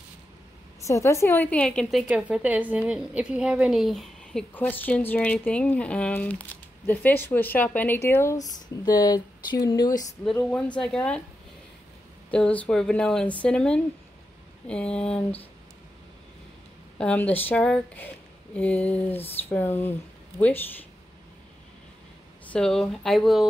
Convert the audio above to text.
So that's the only thing I can think of for this. And if you have any questions or anything, the fish was Shop AnyDeals. The two newest little ones I got, those were vanilla and cinnamon. And the shark is from Wish. So I will